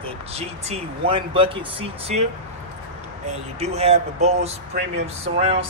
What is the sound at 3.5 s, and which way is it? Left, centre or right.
Speech, centre.